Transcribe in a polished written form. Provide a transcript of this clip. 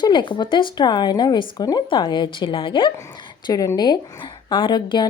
లేకపోతే స్ట్రా అయినా వేసుకొని తాగేయచ్చు ఇలాగే. చూడండి, ఆరోగ్యాన్ని.